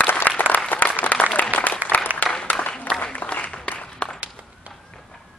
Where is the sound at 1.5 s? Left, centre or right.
Left.